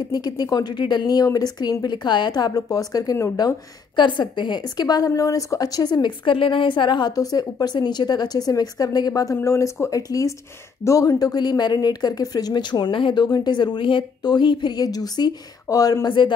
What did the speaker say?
कितनी कितनी क्वांटिटी डलनी है वो मेरे स्क्रीन पे लिखा आया था, आप लोग पॉज करके नोट डाउन कर सकते हैं। इसके बाद हम लोगों ने इसको अच्छे से मिक्स कर लेना है सारा हाथों से, ऊपर से नीचे तक अच्छे से मिक्स करने के बाद हम लोगों ने इसको एटलीस्ट 2 घंटों के लिए मैरिनेट करके फ्रिज में छोड़ना है। 2 घंटे ज़रूरी है तो ही फिर ये जूसी और मज़ेदार।